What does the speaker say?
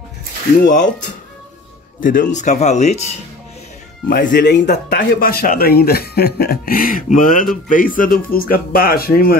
No alto, entendeu? Nos cavaletes. Mas ele ainda tá rebaixado ainda. Mano, pensa no Fusca baixo, hein, mano?